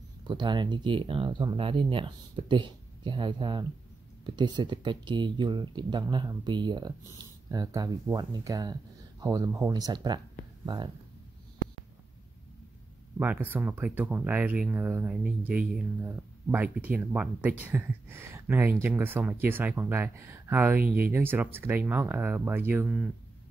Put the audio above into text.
ព្រោះថានេះគេធម្មតាទេអ្នកប្រទេសគេហៅថាប្រទេសសេដ្ឋកិច្ចគេយល់គេដឹងណាស់អំពីការវិវត្តនៃការហូរលំហូរនៃសាច់ប្រាក់បាទ។ បាទក៏សូមអភ័យទោសផងដែររឿងថ្ងៃនេះនិយាយរៀងបែកប្រធានបទបន្តិចហ្នឹងហើយអញ្ចឹងក៏សូមអធ្យាស្រ័យផងដែរ។ហើយនិយាយទៅសរុបសេចក្តីមកបើយើង